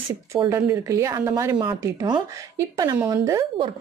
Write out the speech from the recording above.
Zip ஃபோல்டர்னு இருக்கு இல்லையா, அந்த மாதிரி மாற்றிட்டோம். இப்போ நம்ம வந்து ஒர்க்.